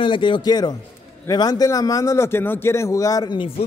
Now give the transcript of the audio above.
Es la que yo quiero. Levanten la mano los que no quieren jugar ni fútbol.